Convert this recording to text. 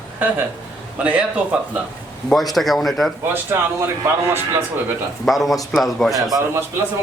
হ্যাঁ, মানে এত পাতলা। বয়সটা কেমন এটার? বয়সটা আনুমানিক 12 মাস প্লাস হবে বেটা। 12 মাস প্লাস বয়স আছে। 12 মাস প্লাস। এবং